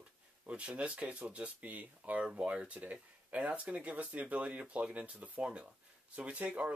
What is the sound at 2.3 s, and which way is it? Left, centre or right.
Speech, centre.